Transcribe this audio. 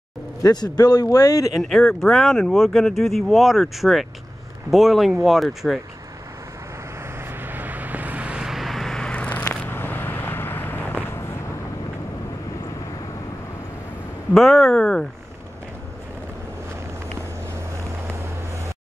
This is Billy Wade and Eric Brown, and we're going to do the water trick. Boiling water trick. Burr!